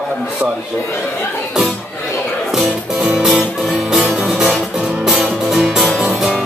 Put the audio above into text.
I haven't decided yet.